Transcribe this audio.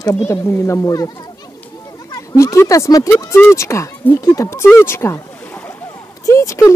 Как будто бы не на море. Никита, смотри, птичка! Никита, птичка! Птичка.